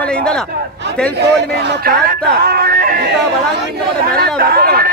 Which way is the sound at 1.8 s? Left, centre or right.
Right.